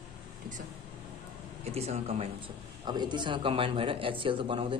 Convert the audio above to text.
ठिक छ, यतिसँग कम्बाइन हुन्छ। अब यतिसँग कम्बाइन भएर एचसिएल त बनाउँदैन।